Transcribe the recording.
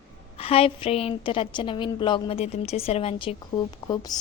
Hi friend, तर आजच्या नवीन ब्लॉगमध्ये तुमचे सर्वांचे खूप खूप.